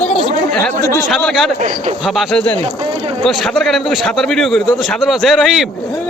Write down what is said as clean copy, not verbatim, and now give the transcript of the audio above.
হ্যাঁ, তুই সাঁতার কাট। হ্যাঁ, বাসায় জানি তোর সাঁতার কাট, আমি তোকে সাঁতার ভিডিও করি। তোর তো সাঁতার বাসে। রহিম।